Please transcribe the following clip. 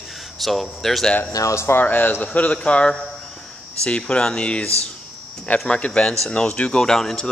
So there's that. Now as far as the hood of the car, see, you put on these aftermarket vents, and those do go down into the